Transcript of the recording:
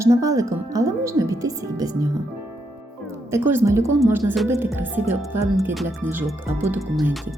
Валиком, але можна обійтися і без нього. Також з малюком можна зробити красиві обкладинки для книжок або документів.